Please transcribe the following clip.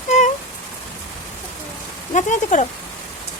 নাচে নাচে করো।